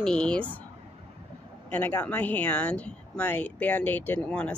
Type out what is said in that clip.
Knees, and I got my hand. My Band-Aid didn't want to